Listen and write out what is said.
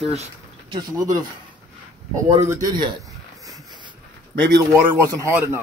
There's just a little bit of hot water that did hit. Maybe the water wasn't hot enough.